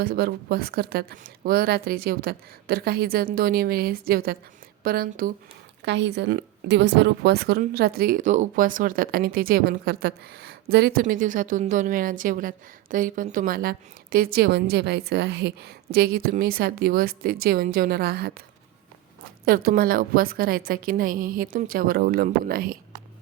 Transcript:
दिवसभर उपवास करतात व रात्री जेवतात, तर काही जण दोन्ही वेळेस जेवतात, परंतु काही जण दिवसभर उपवास करून रात्री तो उपवास सोडतात आणि ते जेवण करतात. जरी तुम्ही दिवसातून 2 वेळा जेवलात तरी पण तुम्हाला तेच जेवण जेवायचं आहे, जे की तुम्ही 7 दिवस ते जेवण जेवणार आहात. तर तुम्हाला उपवास करायचा की नाही हे तुमच्यावर अवलंबून आहे.